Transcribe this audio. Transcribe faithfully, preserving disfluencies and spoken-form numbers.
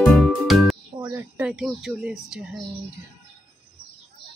অর্ডারটা I think চলে এসছে। হ্যাঁ, এই যে।